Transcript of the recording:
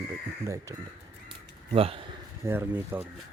ഉണ്ടായിട്ടുണ്ട്. വാ, ഇറങ്ങിക്കോ അവിടുന്ന്.